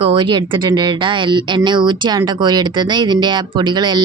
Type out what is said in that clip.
കോരി എടുത്തിട്ടുണ്ട് കേട്ടോ. എണ്ണ ഊറ്റിയാണ് കേട്ടോ കോരി എടുത്തത്. ഇതിന്റെ ആ പൊടികളെല്ലാം.